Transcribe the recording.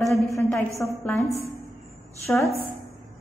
Are the different types of plants? Shrubs.